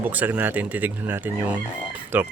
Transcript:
Buksan natin, titignan natin yung torque.